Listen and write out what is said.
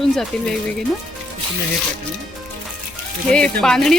जातील वेगवेगळे ना. हे पॅटर्न आहे. हे बांधणी.